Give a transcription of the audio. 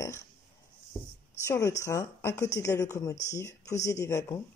Sur le train, à côté de la locomotive, poser les wagons.